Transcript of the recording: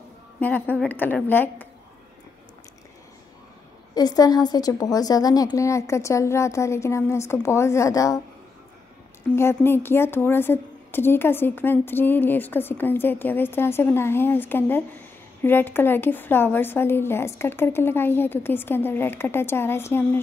मेरा favourite colour black. इस तरह से जो बहुत ज़्यादा नेकलाइन का चल रहा था, लेकिन हमने इसको बहुत ज़्यादा गैप नहीं किया, थोड़ा सा 3 का सीक्वेंस, 3 लीव्स का सीक्वेंस देते हुए इस तरह से बनाया है। इसके अंदर रेड कलर की फ्लावर्स वाली लेस कट करके लगाई है, क्योंकि इसके अंदर रेड का टच आ रहा है, इसलिए हमने।